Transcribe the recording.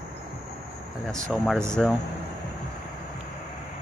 Olha só o marzão.